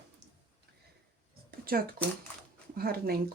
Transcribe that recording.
Спочатку гарненько.